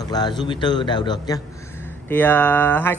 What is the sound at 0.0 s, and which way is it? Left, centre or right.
Speech, centre.